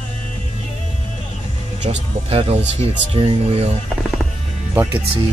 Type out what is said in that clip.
Adjustable pedals, heated steering wheel, bucket seats.